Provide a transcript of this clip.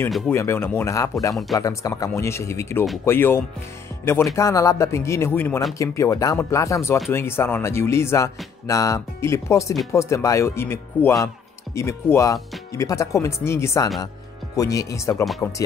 Ndio huyu ambaye unamuona hapo Diamond Platnumz, kama kamuonyesha hivi kidogo. Kwa hiyo inavyoonekana labda pengine huyu ni mwanamke mpya wa Diamond Platnumz. Watu wengi sana wanajiuliza, na ili post ni post ambayo imepata comments nyingi sana kwenye Instagram account.